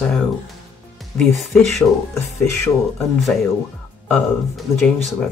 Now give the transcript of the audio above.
So the official unveil of the Jameson.